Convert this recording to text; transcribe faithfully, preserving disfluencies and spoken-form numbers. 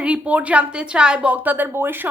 Report জানতে চায়, বগদাদের বউয়ের।